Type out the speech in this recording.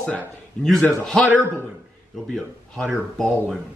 sack and use it as a hot air balloon. It'll be a hot air balloon.